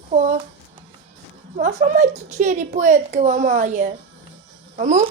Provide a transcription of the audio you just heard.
О. Ну, а що мать чері плитки ламає? А ну?